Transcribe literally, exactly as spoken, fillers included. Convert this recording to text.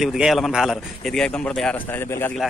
ওদিকে অলপমান ভাল আৰু এদিকে একদম বড় বেয়া রাস্তা। বেল গাছ গিলা।